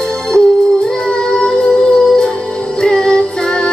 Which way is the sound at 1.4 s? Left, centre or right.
Left.